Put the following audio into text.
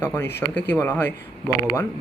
তখন ঈশ্বরকে কি বলা হয়? ভগবান।